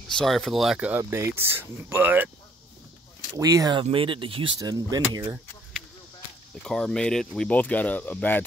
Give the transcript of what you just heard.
Sorry for the lack of updates, but we have made it to Houston, been here. The car made it. We both got a bad